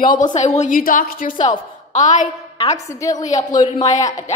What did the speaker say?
Y'all will say, well, you doxed yourself. I accidentally uploaded my